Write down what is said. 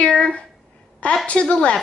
Here, up to the left.